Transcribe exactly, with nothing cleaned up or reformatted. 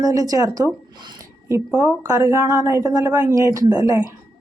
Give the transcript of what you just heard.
അതിൽ ചേർത്തു. ഇപ്പോൾ കറി കാണാനായിട്ട് നല്ല ഭംഗിയായിട്ടുണ്ട് അല്ലേ?